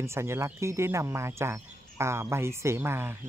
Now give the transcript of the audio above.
เป็นสัญลักษณ์ที่ได้นำมาจาก ใบเสมา